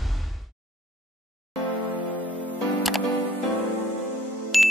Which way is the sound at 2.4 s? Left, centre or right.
Left.